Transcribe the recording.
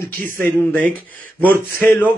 Թուրքի սերունդ եք, որ ցելով։